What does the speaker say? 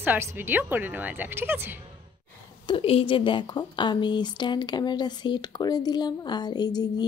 Shorts video করে নেওয়া যাক, ঠিক আছে? তো এই যে দেখো, আমি stand camera set করে দিলাম, আর এই যে গিয়ে।